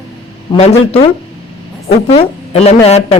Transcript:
மஞ்சள் தூள், உப்பு எல்லாமே ஆட்.